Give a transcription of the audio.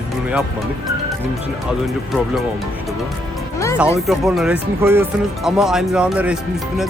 Biz bunu yapmadık. Bizim için az önce problem olmuştu bu. Sağlık raporuna resmi koyuyorsunuz ama aynı zamanda resmin üstüne.